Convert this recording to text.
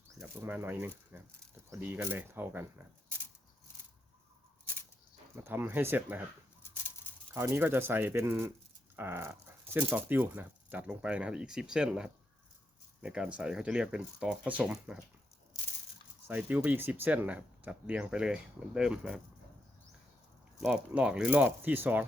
ขยับลงมาหน่อยนึงนะครับพอดีกันเลยเท่ากันนะครับ มาทำให้เสร็จนะครับ คราวนี้ก็จะใส่เป็น เส้นตอกติ้วนะครับ จัดลงไปนะครับอีก 10 เส้นนะครับ ในการใส่เขาจะเรียกเป็นตอกผสมนะครับ ใส่ติ้วไปอีก 10 เส้นนะครับ จัดเรียงไปเลยเหมือนเดิมนะครับ รอบนอกหรือรอบที่2